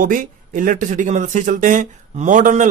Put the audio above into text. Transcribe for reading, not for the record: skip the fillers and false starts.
वो भी इलेक्ट्रिसिटी की मदद से ही चलते हैं। मॉडर्न।